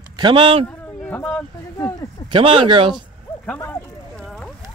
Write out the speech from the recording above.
Come on. Come on. Come on, girls. Come on.